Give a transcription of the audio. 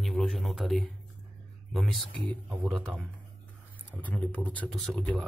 Vloženo tady do misky a voda tam. Aby to měli po ruce, to se udělá.